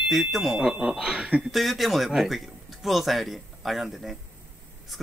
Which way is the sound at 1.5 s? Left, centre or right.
Centre.